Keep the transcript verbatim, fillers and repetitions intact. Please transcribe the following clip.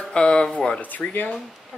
Of what, a three gallon?